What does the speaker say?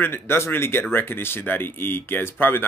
Doesn't really get the recognition that he gets. Probably not.